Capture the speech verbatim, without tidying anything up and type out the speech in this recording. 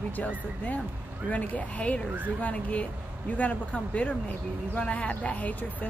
Be jealous of them. You're gonna get haters. You're gonna get, you're gonna become bitter maybe. You're gonna have that hatred feeling.